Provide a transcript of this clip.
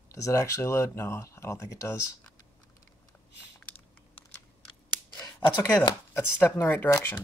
Does it actually load? No, I don't think it does. That's okay though. That's a step in the right direction.